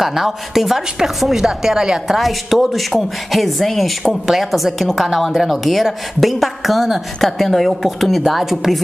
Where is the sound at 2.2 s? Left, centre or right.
Centre.